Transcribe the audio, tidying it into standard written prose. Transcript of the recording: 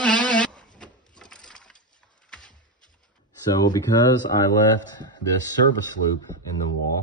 So because I left this service loop in the wall,